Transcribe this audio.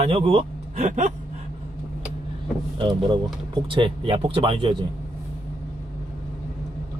아니야 그거? 뭐라고? 복채. 야, 복채 많이 줘야지.